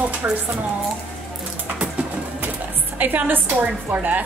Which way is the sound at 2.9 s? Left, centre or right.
Right.